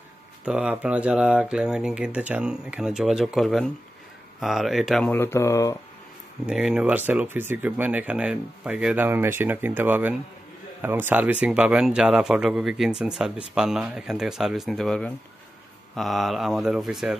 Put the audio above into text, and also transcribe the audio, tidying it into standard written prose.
তো আপনারা যারা ক্লেমেটিং কিনতে চান এখানে যোগাযোগ করবেন। আর এটা মূলত universal office equipment, এখানে পাইকারি দামে মেশিনও কিনতে পাবেন এবং সার্ভিসিং পাবেন। যারা ফটোকপি কিনছেন সার্ভিস পান না, এখান থেকে সার্ভিস নিতে পারবেন। আর আমাদের অফিসের।